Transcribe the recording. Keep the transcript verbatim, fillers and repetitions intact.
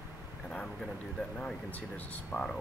And I'm gonna do that now. You can see there's a spot.